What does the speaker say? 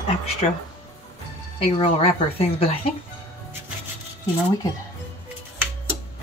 Extra egg roll wrapper things, but I think, you know, we could.